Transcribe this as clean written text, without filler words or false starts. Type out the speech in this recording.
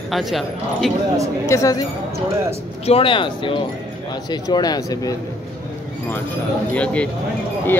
अच्छा, کس واسطے؟ چوڑے واسطے۔ چوڑے واسطے ہو۔ اچھا، چوڑے واسطے بیل۔ ماشاءاللہ جی، اگے یہ۔